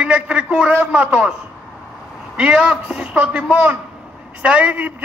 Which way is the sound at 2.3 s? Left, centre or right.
Centre.